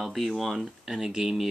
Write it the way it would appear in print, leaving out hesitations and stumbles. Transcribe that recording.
LD one, and a Gameu.